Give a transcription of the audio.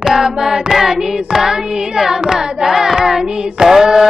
గ మ ద ని స ని ద మ ద ని స.